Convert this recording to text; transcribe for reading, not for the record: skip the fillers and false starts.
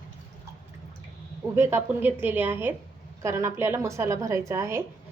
उभे कापून घेतलेले आहेत, कारण आपल्याला मसाला भरायचा आहे.